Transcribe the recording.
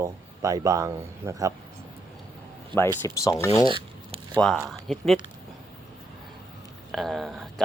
ใบบางนะครับ ใบ 12 นิ้ว กว่านิดๆ